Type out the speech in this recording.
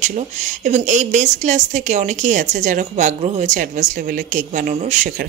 ছিল এবং এই বেস ক্লাস থেকে অনেকেই আছে যারা খুব আগ্রহ হয়েছে অ্যাডভান্স লেভেলে কেক বানানোর শেখার।